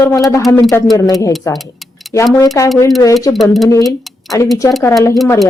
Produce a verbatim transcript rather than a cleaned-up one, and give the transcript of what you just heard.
मला दहा मिनिटात निर्णय घ्यायचा आहे. यामुळे काय होईल? वेळेचे बंधन येईल आणि विचार करायलाही मर्यादा.